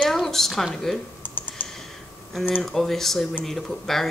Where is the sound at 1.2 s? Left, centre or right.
Left.